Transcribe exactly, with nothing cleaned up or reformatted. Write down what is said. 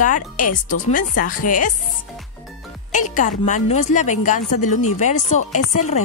Estos mensajes. El karma no es la venganza del universo, es el